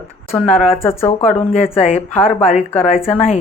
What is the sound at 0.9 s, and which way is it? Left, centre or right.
Speech, centre.